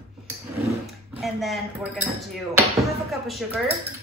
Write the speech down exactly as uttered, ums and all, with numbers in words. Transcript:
And then we're gonna do half a cup of sugar.